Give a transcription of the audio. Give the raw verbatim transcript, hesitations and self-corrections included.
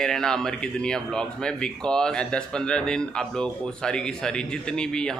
रहना अमर की दुनिया व्लॉग्स में, because मैं दस पंद्रह दिन आप लोगों को सारी की सारी जितनी भी यहाँ।